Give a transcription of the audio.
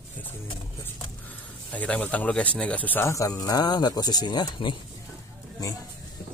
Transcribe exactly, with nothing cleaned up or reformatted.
Nah, kita ambil tang dulu guys, ini agak susah karena lihat posisinya nih. Nih.